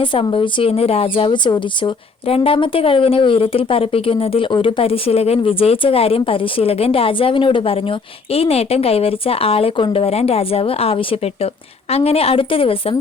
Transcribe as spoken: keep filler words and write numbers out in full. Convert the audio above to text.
സംഭവിച്ചു എന്ന് രാജാവ് ചോദിച്ചു. രണ്ടാമത്തെ കഴുകനെ ഉയരത്തിൽ പറപ്പിക്കുന്നതിൽ ഒരു പരിശീലകൻ വിജയിച്ച കാര്യം പരിശീലകൻ രാജാവിനോട് പറഞ്ഞു. ഈ നേട്ടം കൈവരിച്ച ആളെ കൊണ്ടുവരാൻ രാജാവ് ആവശ്യപ്പെട്ടു. അങ്ങനെ അടുത്ത ദിവസം.